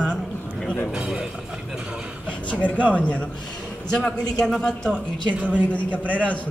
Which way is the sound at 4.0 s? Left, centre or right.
Centre.